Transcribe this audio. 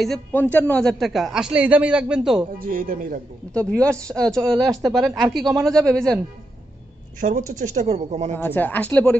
এই যে 55,000 টাকা, আসলে এই দামেই রাখবেন তো? জি, এই দামেই রাখবো। তো ভিউয়ার্স চলে আসতে পারেন। আর কি কমানো যাবে ভাইজান? সর্বোচ্চ চেষ্টা করব কমানোর জন্য। আচ্ছা, আসলে পরে।